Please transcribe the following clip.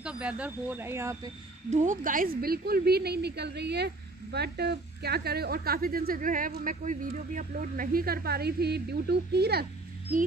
का वेदर हो रहा है यहाँ पे, धूप गाइस बिल्कुल भी नहीं निकल रही है, बट क्या करें। और काफ़ी दिन से जो है वो मैं कोई वीडियो भी अपलोड नहीं कर पा रही थी ड्यू टू कीरत।